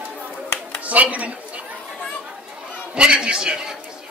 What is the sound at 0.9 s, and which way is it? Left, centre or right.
Speech, right.